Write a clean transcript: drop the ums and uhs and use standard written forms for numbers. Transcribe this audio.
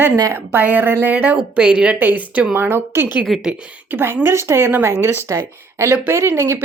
തന്നെ പയറിലയുടെ ഉപ്പേരിയുടെ ടേസ്റ്റും മണമൊക്കെ എനിക്ക് കിട്ടി. എനിക്ക് ഭയങ്കര ഇഷ്ടമായി പറഞ്ഞാൽ ഭയങ്കര ഇഷ്ടമായി. ഇലപ്പേരി ഉണ്ടെങ്കിൽ.